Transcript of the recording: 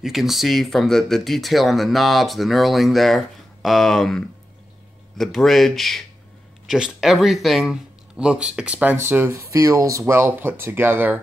You can see from the detail on the knobs, the knurling there, the bridge, just everything looks expensive, feels well put together.